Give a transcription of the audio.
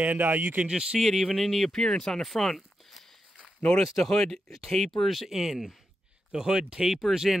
And you can just see it even in the appearance on the front. Notice the hood tapers in. The hood tapers in.